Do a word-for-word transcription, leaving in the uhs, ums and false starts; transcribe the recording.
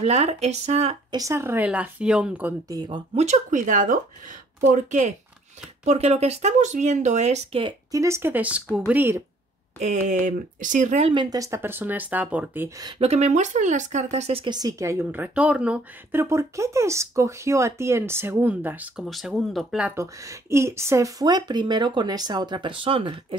Esa, esa relación contigo. Mucho cuidado, ¿por qué? Porque lo que estamos viendo es que tienes que descubrir eh, si realmente esta persona está por ti. Lo que me muestran las cartas es que sí que hay un retorno, pero ¿por qué te escogió a ti en segundas, como segundo plato, y se fue primero con esa otra persona?